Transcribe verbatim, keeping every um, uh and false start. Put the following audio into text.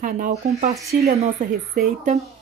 Canal, compartilhe a nossa receita.